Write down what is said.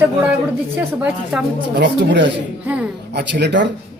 গোড়া গুড় দিচ্ছে সবাই চেঁচামেচি। রক্ত পড়ে আছে? হ্যাঁ। আর ছেলেটার?